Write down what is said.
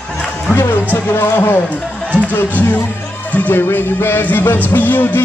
We're going to take it all home. DJ Q, DJ Randy Raz, events for you.